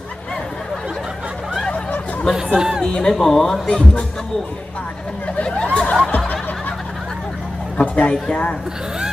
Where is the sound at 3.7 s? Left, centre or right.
Left.